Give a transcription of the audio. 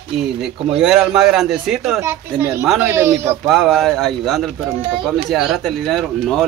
Y como yo era el más grandecito de mi hermano y de mi papá, va ayudándole, pero mi papá me decía, agárrate el dinero. No,